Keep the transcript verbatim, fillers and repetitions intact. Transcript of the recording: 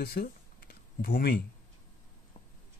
ভূমি।